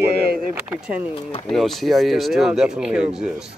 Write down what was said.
They're pretending that they No, CIA still definitely exists.